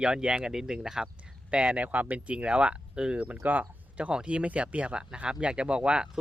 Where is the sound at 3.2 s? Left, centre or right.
Right.